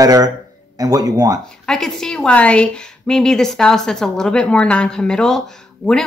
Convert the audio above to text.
Better and what you want. I could see why maybe the spouse that's a little bit more noncommittal wouldn't